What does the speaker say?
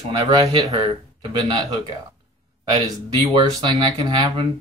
Whenever I hit her, to bend that hook out. That is the worst thing that can happen.